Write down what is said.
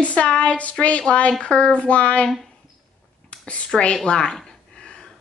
Inside, straight line, curved line, straight line.